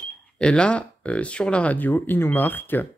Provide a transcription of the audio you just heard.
Et là, sur la radio, il nous marque.